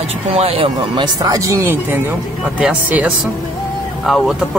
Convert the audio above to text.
Tipo uma estradinha, entendeu? Pra ter acesso a outra.